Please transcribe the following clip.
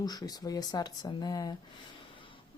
Душу і своє серце не.